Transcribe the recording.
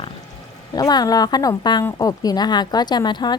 ระหว่างรอขนมปังอบอยู่นะคะ ก็จะมาทอด